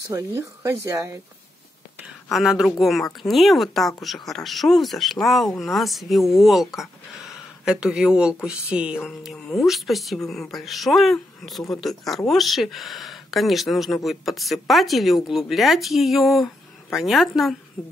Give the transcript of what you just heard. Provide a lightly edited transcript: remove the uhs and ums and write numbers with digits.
Своих хозяек. А на другом окне вот так уже хорошо взошла у нас виолка. Эту виолку сеял мне муж, спасибо ему большое. Всходы хорошие. Конечно, нужно будет подсыпать или углублять ее. Понятно.